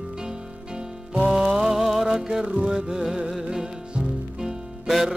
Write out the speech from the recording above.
Para que ruedes.